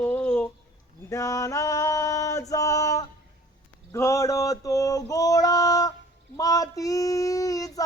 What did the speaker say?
ज्ञानाचा घडतो गोळा मातीचा.